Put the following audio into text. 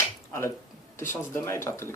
Ale 1000 damage'a tylko.